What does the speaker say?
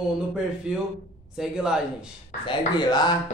No perfil. Segue lá, gente. Segue lá.